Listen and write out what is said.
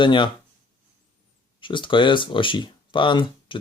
Wszystko jest w osi pan czy